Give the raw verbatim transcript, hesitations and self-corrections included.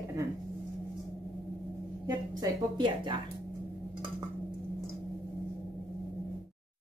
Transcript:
อันนั้น เฮ็ดใส่ปอเปี๊ยะจ้ะ